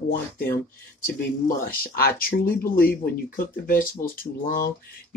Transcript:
Want them to be mush. I truly believe when you cook the vegetables too long,